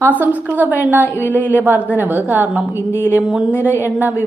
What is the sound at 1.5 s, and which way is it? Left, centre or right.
A woman's voice, right.